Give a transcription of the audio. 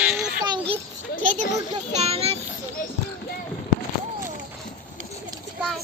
Sen git. Kedi burada sevmezsin. Çıkar.